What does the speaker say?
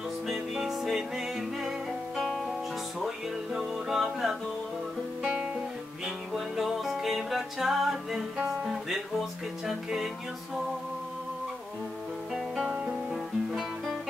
Me dicen L, yo soy el loro hablador, vivo en los quebrachales del bosque chaqueño soy.